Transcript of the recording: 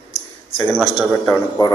Second master বেডটা অনেক বড়।